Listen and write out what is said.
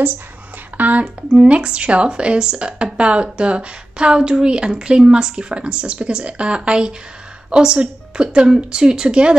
And next shelf is about the powdery and clean musky fragrances, because I also put them two together.